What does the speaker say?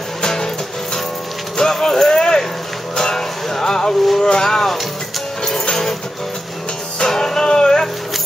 Purple haze all around. So no.